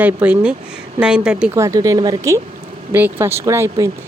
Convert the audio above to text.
అయిపోయింది. 9:30 9:45 వరకు బ్రేక్ఫాస్ట్ కూడా అయిపోయింది.